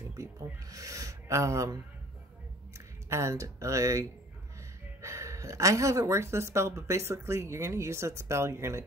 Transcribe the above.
People. And I haven't worked the spell, but basically you're going to use that spell. You're going to